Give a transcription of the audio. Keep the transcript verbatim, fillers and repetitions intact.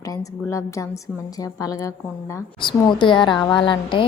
Friends, gulab jams మంచిగా పలగకుండా స్మూత్గా రావాలంటే.